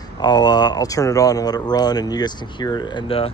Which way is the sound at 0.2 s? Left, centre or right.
Centre.